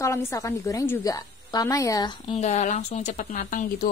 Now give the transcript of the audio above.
Kalau misalkan digoreng juga lama ya, nggak langsung cepat matang gitu.